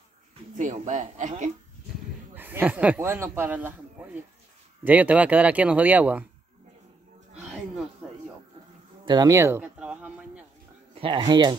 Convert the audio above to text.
Sí, hombre, es que eso es bueno para las ampollas. Ya yo te voy a quedar aquí en Ojo de Agua. Ay, no sé yo. ¿Te da miedo? Que trabaja mañana. Ya.